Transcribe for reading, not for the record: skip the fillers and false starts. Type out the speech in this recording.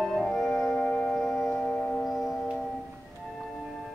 (no speech)